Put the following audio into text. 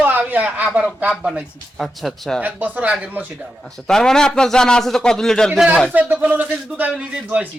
আমি আবার গাব বানাইছি। আচ্ছা আচ্ছা। এক বছর আগের মশিটা আমার। আচ্ছা, তার মানে আপনার জানা আছে তো কত লিটার দুধ হয়? 14-15 কেজি দুধ আমি নিজেই দোয়াইছি।